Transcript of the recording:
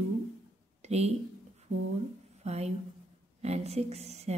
2, 3, 4, 5 and 6, 7.